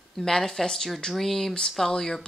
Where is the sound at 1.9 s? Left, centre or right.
Left.